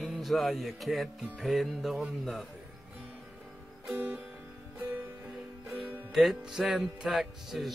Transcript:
Means you can't depend on nothing. Debts and taxes.